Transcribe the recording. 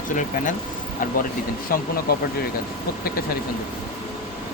আঁচলের প্যানেল আর বডির ডিজাইন সম্পূর্ণ কপার জরির কাজ, প্রত্যেকটা শাড়ি সুন্দর।